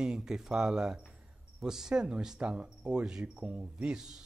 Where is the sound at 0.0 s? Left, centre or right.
Centre.